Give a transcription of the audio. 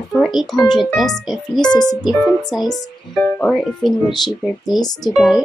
4800SF uses a different size, or if you know a cheaper place to buy